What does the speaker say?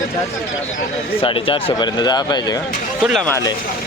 450पर्यंत जायला पाहिजे का? कुठला माल आहे?